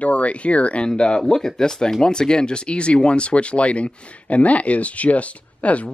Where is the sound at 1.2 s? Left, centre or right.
Centre.